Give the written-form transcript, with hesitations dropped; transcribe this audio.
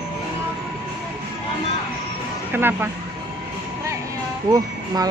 Kenapa? Malah.